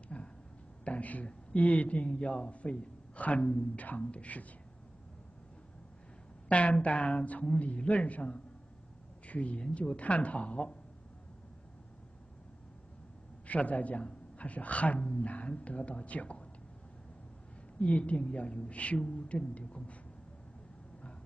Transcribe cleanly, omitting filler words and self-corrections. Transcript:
但是一定要费很长的时间。单单从理论上去研究探讨，实在讲还是很难得到结果的。一定要有修正的功夫。